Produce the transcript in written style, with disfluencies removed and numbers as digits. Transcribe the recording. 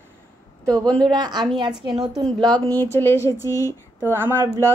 তো বন্ধুরা, আমি আজকে নতুন ব্লগ নিয়ে চলে এসেছি। তো আমার ব্লগ।